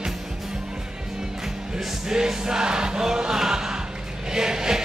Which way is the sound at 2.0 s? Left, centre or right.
Centre.